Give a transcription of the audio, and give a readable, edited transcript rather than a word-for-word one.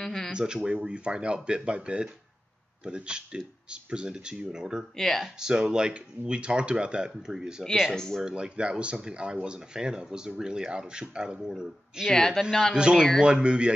in such a way where you find out bit by bit, but it's presented to you in order. Yeah. So, like, we talked about that in previous episode where, like, that was something I wasn't a fan of, was the really out of order shooting. Yeah, the non-linear. There's only one movie I